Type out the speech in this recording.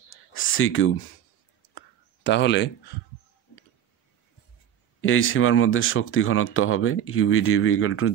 C cube. তাহলে এই সীমার মধ্যে শক্তি ঘনত্ব হবে UV dV equal to.